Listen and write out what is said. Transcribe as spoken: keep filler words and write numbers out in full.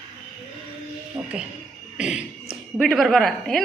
Okay, ಬಿಟ್ಟು ಬರ್ಬಾರ ಏನು.